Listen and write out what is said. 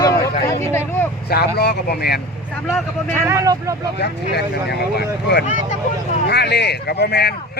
สาธิตหน่อยลูก สามล้อกับบ่แมน สามล้อกับบ่แม่น ลบลบลบ จักสิแม่นเป็นหยังวะเพิ่น ห้าเล่กับบ่แมน